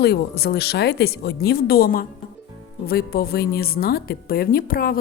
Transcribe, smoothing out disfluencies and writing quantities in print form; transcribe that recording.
Залишайтесь одні вдома. Ви повинні знати певні правила.